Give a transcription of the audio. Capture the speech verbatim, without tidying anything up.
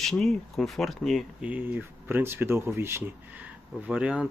Зручні, комфортні і, в принципі, довговічні. Варіант.